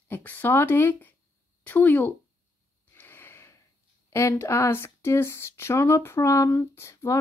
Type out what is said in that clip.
exotic to you and ask this journal prompt, what